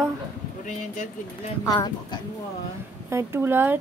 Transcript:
Orang yang jaga ni lah, nak tengok kat luar. Itulah.